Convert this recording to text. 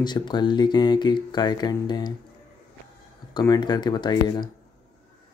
छिपकली के हैं कि काय के अंडे हैं, आप कमेंट करके बताइएगा।